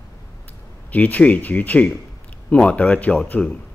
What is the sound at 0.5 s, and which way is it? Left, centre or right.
Speech, left.